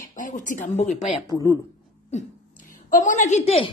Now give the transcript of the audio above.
Baye kotika mbongo epai ya Pululu. Omonaki te.